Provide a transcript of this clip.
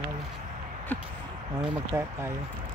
Ay, magtaya tayo.